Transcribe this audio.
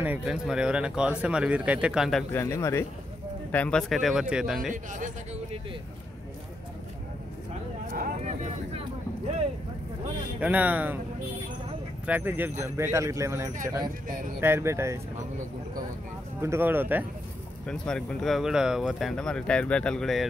Friends మరి ఎవరైనా కాల్స్తే మరి వీరికైతే కాంటాక్ట్ కండి. మరి టైంపాస్కి అయితే ఎవరు చేయొద్దండి. ఏమైనా ప్రాక్టీస్ చేయించారు బేటాలు ఇట్లా ఏమైనా ఇచ్చారా? టైర్ బేటా చేశారు. గుంటుగా కూడా పోతాయి ఫ్రెండ్స్. మరి గుంటుగా కూడా పోతాయంట. మరి టైర్ బేటాలు కూడా.